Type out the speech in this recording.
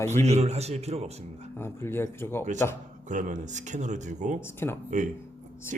분류를 하실 필요가 없습니다. 아, 분리할 필요가 그렇죠. 없다. 그러면은 스캐너를 들고 스캐너. 예.